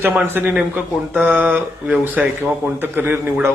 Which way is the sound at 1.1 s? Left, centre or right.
Centre.